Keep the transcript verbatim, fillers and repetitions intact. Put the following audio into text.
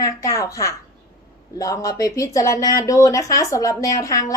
ห้าเก้า ค่ะ ลองเอาไปพิจารณาดูนะคะสำหรับแนวทาง